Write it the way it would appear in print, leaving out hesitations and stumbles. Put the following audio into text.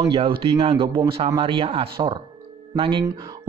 Yahudi nganggep wong Samaria asor. Nanging.